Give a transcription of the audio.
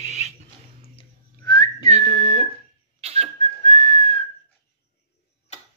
Mithu.